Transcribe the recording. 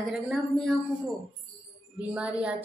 रखना अपनी आँखों को, बीमारी।